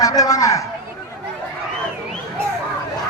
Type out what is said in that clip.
அப்படியே வாங்க.